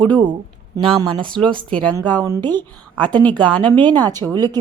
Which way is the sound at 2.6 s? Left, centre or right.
Centre.